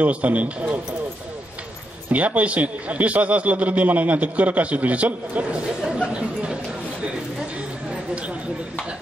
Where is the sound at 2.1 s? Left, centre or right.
Right.